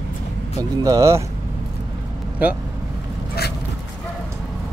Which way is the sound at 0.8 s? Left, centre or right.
Right.